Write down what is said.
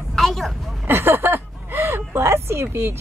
Bless you, BJ.